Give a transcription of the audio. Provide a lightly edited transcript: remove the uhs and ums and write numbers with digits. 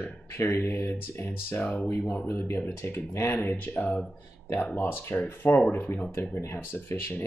Periods, and so we won't really be able to take advantage of that loss carried forward if we don't think we're going to have sufficient.